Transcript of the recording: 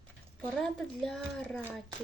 Порада для раків.